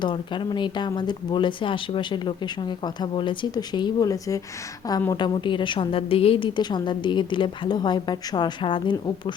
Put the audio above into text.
দরকার, মানে এটা আমাদের বলেছে, আশেপাশের লোকের সঙ্গে কথা বলেছি তো সেই বলেছে মোটামুটি এটা সন্ধ্যার দিকেই দিতে, সন্ধ্যার দিকে দিলে ভালো হয়। বাট সারাদিন উপোস।